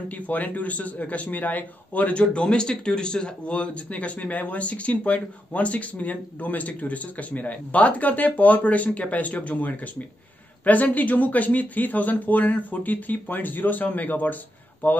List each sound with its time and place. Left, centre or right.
0.3 s a man's voice: left